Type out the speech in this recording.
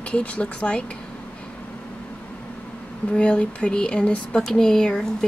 Cage looks like. Really pretty. And this Buccaneer